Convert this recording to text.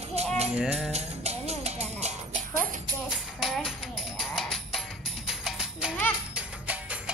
Hair. Yeah. Then we're gonna put this her hair.